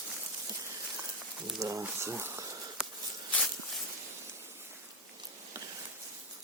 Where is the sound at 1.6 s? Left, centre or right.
Right.